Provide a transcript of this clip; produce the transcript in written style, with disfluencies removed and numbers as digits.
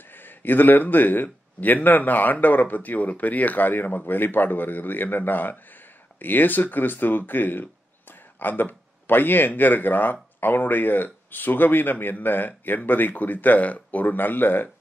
இதுல இருந்து என்னன்னா, ஆண்டவரை பத்தி ஒரு பெரிய காரியம் நமக்கு வெளிப்பாடு வருகிறது. என்னன்னா, இயேசு கிறிஸ்துவுக்கு அந்த பையன் எங்க இருக்கிறான், அவனுடைய சுகவீனம் என்ன என்பதை குறித்த ஒரு நல்ல